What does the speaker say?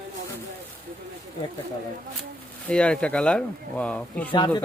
একটা কালার। এই আর একটা কালার, ওয়াও, কি সুন্দর।